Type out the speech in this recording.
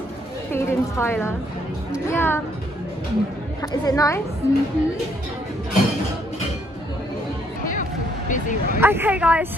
Feeding Tyler. Yeah. Is it nice? Mm-hmm. Busy, right? Okay guys,